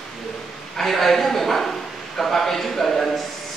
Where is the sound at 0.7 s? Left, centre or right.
Centre.